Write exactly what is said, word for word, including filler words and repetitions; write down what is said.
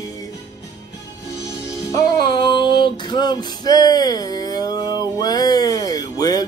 Oh, come sail away with